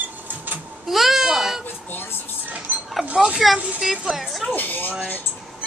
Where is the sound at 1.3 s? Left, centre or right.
Centre.